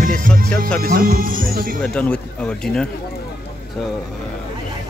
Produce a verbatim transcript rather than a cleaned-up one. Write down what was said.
Self service हो। We are done with our dinner, so.